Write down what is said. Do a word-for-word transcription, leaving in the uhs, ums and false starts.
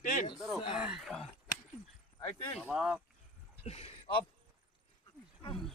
Eighteen. Up.